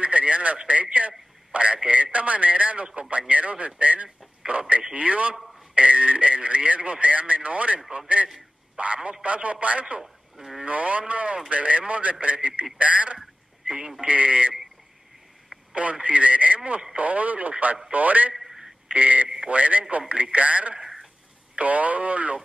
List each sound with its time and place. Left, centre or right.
0.0 s radio: right
0.6 s speech: right
10.0 s speech: centre
10.6 s speech: right
15.7 s speech: right
18.4 s telephone: centre
18.9 s speech: right
19.2 s speech: right
19.5 s speech: right